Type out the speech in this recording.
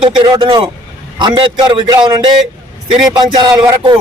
రోడ్డును అంబేద్కర్ విగ్రహం నుండి సిరి పంచనాల వరకు.